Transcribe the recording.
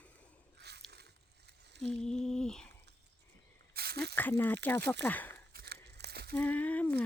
นี่ นักขนาดเจ้า ผ่อกะ งามง